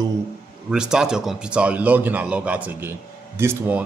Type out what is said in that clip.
You restart your computer, you log in and log out again, this one.